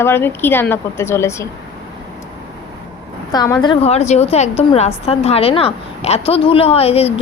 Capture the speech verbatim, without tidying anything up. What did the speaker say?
আবার আমি কী রান্না করতে চলেছি। তো আমাদের ঘর যেহেতু একদম রাস্তার ধারে না, এত ধুলো হয় যে।